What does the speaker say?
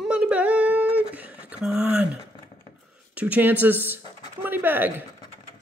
Money bag. Come on. Two chances. Money bag.